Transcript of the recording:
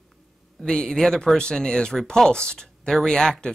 The other person is repulsed. They're reactive.